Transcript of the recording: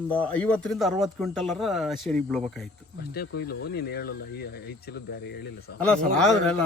ಒಂದು 50ರಿಂದ 60 ಕ್ವಿಂಟಲರ ಹಸಿ ಬೀಳ್ಬೇಕಾಯ್ತು. ಅಷ್ಟೇ ಕೊಯ್ಲು ನೀನು ಹೇಳಲ್ಲ, ಈ 5 ಚೀಲದ ಬೇರೆ ಹೇಳಿಲ್ಲ ಸರ್. ಅಲ್ಲ ಸರ್, ಆದ್ರೆ.